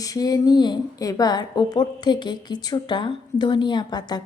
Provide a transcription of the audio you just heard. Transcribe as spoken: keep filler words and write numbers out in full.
মিশিয়ে নিয়ে এবার ওপর থেকে কিছুটা ধনিয়া পাতা।